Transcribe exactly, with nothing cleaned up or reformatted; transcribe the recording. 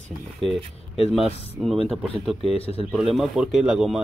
Diciendo que es más un noventa por ciento que ese es el problema, porque la goma.